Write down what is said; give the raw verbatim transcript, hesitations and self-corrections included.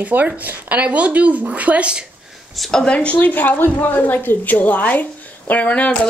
And I will do request eventually, probably more in like the July when I run out of other.